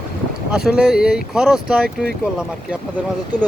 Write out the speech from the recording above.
আসলে এই খরচটা একটুই করলাম আর কি, আপনাদের মাঝে তুলে।